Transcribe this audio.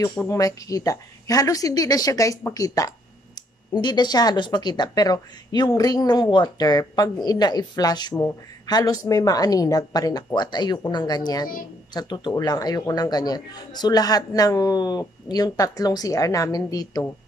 Ayoko makikita. Halos hindi na siya, guys, makita. Hindi na siya halos makita. Pero yung ring ng water, pag ina-flash mo, halos may maaninag pa rin ako. At ayoko ng ganyan. Sa totoo lang, ayoko ng ganyan. So lahat ng yung tatlong CR namin dito,